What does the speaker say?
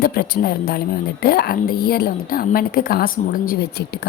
பிரச்சனை இருந்தாலுமே வந்துட்டு அந்த இயரில் வந்துட்டு அம்மனுக்கு காசு முடிஞ்சு வச்சுட்டு.